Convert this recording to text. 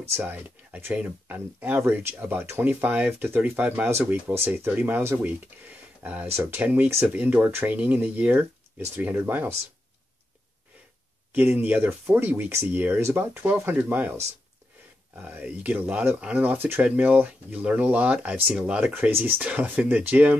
Outside, I train on average about 25 to 35 miles a week. We'll say 30 miles a week. So 10 weeks of indoor training in a year is 300 miles. Get in the other 40 weeks a year is about 1,200 miles. You get a lot of on and off the treadmill. You learn a lot. I've seen a lot of crazy stuff in the gym.